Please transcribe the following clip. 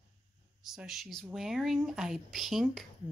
So she's wearing a pink